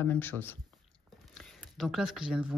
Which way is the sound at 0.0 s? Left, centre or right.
Centre.